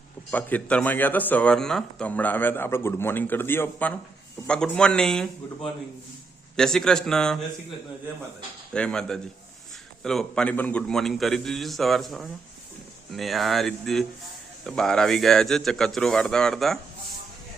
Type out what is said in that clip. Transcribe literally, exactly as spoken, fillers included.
પપ્પા ખેતરમાં ગયા હતા સવારના, તો હમણાં આવ્યા હતા. આપણે ગુડ મોર્નિંગ કરી દઈએ પપ્પાનું. પપ્પા, good morning. Good morning. જય શ્રી કૃષ્ણ. જય શ્રી કૃષ્ણ, જય માતાજી. જય માતાજી. ચલો, પપ્પાની પણ ગુડ મોર્નિંગ કરી દીધી છે સવાર સવારમાં. ને આ રીતે તો બહાર આવી ગયા છે કચરો વાળતા વાળતા.